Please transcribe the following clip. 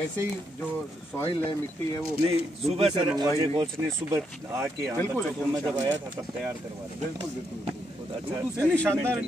ऐसे ही जो सॉइल है, मिट्टी है, वो नहीं, सुबह सर अजय कोच ने सुबह आके यहाँ बच्चों को, मैं जब आया था तब तैयार करवा रहे। बिल्कुल बिल्कुल। बहुत अच्छा। नहीं, शानदार।